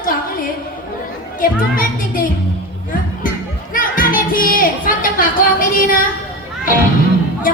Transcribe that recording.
จอกอีหลี เก็บทุกเม็ดจริงๆนะ หน้าเวทีฟังจังหวะกลองดีๆนะ อย่า